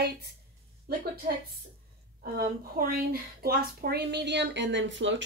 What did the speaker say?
Liquitex gloss pouring medium, and then Floetrol.